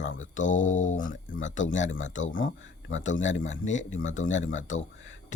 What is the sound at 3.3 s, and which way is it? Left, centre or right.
Speech, left.